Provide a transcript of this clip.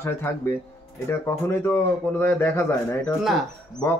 থাকবে, এটা কখনোই তো কোনো জায়গায় দেখা যায় না। এটা হচ্ছে না। বক।